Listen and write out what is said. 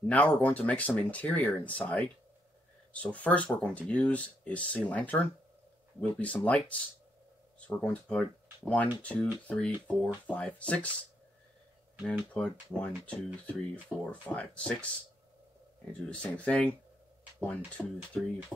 Now we're going to make some interior inside. So first we're going to use is sea lantern. Will be some lights. So we're going to put 1, 2, 3, 4, 5, 6. And then put 1, 2, 3, 4, 5, 6. And do the same thing. 1, 2, 3,